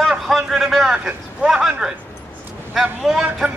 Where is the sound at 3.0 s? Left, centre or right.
Centre.